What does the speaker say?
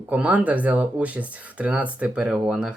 Команда взяла участь в 13 перегонах.